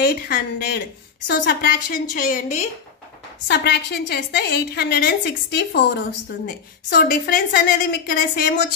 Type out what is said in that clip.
800. So subtraction చేయండి. Subtraction చేస్తే 864 వస్తుంది. సో డిఫరెన్స్ అనేది మీకు ఇక్కడ సేమ్.